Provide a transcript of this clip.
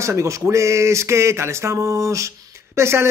Amigos culés, ¿qué tal estamos?